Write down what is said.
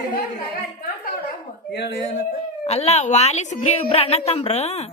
ಹೇಳು, ಏನಂತ? ಅಲ್ಲ, ವಾಲಿ ಸುಗ್ರೀವ್ ಇಬ್ರು ಅಣ್ಣ ತಮ್ರು.